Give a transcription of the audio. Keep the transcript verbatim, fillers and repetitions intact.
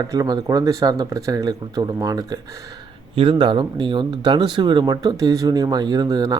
காட்டிலும் அது குழந்தை சார்ந்த பிரச்சனைகளை கொடுத்து விடும் ஆணுக்கு. இருந்தாலும் நீங்கள் வந்து தனுசு வீடு மட்டும் திரிசூன்யமாக இருந்ததுன்னா.